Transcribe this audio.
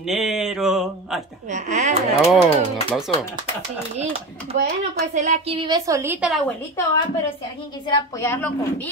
Dinero. Ahí está. Ah, Bravo, un aplauso. Sí, bueno, pues él aquí vive solito, el abuelito, va, pero si alguien quisiera apoyarlo con